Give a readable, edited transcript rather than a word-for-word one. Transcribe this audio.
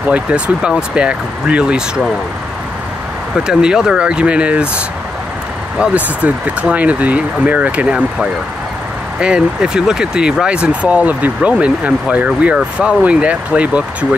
Like this, we bounce back really strong. But then the other argument is, well, this is the decline of the American empire. And if you look at the rise and fall of the Roman Empire, we are following that playbook to a